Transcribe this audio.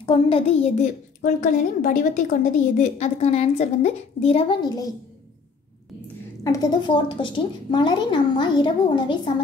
கொண்டது எது? கொள்கலனின் வடிவத்தை கொண்டது எது? அதுக்கான ஆன்சர் வந்து திரவ நிலை. அடுத்தது ஃபோர்த் கொஸ்டின், மலரின் அம்மா இரவு உணவை